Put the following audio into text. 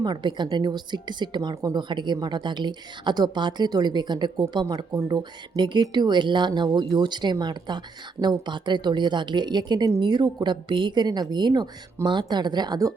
ಮಾಡಬೇಕಂದ್ರೆ ನೀವು ಸಿಟ್ಟು ಸಿಟ್ಟು ಮಾಡಿಕೊಂಡು ಅಡುಗೆ ಮಾಡೋದಾಗಲಿ ಅಥವಾ ಪಾತ್ರೆ ತೊಳಿಬೇಕಂದ್ರೆ ಕೋಪ ಮಾಡಿಕೊಂಡು ನೆಗೆಟಿವ್ ಎಲ್ಲ ನಾವು ಯೋಚನೆ ಮಾಡ್ತಾ ನಾವು ಪಾತ್ರೆ ತೊಳೆಯೋದಾಗಲಿ, ಯಾಕೆಂದರೆ ನೀರು ಕೂಡ ಬೇಗನೆ ನಾವೇನು ಮಾತಾಡಿದ್ರೆ ಅದು.